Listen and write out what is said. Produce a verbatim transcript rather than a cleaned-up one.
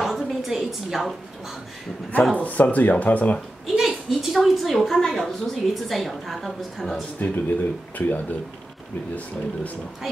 这边这一直咬，哇！三三只咬它是吗？应该一其中一只，我看它咬的时候是有一只在咬它，倒不是看到其他。 Stay together with three other red ear sliders. 它。